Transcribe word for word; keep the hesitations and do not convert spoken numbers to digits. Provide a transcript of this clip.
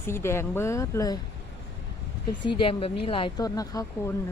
สีแดงเบิดเลย เป็นสีแดงแบบนี้หลายต้นนะคะคุณ